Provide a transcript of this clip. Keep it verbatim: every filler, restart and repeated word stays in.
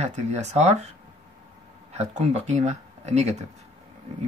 اليسار هتكون بقيمة negative.